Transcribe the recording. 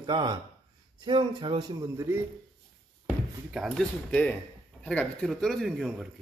그러니까 체형 작으신 분들이 이렇게 앉았을 때 다리가 밑으로 떨어지는 경우가 이렇게.